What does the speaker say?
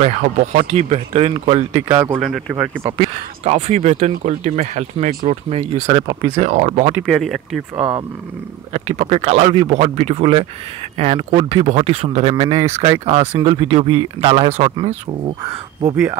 बहुत ही बेहतरीन क्वालिटी का गोल्डन रिट्रीवर की पपी, काफ़ी बेहतरीन क्वालिटी में, हेल्थ में, ग्रोथ में ये सारे पपीज़ है और बहुत ही प्यारी active puppy, colour भी बहुत ब्यूटीफुल है एंड कोट भी बहुत ही सुंदर है। मैंने इसका एक सिंगल वीडियो भी डाला है शॉर्ट में, सो वो भी।